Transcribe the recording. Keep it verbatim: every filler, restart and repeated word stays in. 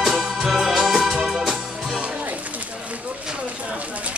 دخترم.